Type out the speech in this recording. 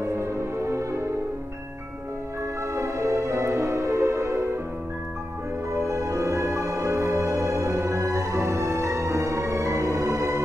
(no speech)